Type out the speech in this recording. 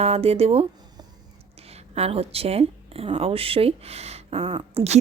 দিয়ে দেব। আর হচ্ছে অবশ্যই ঘি।